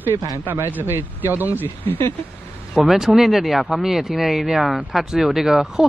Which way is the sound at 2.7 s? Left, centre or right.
Centre.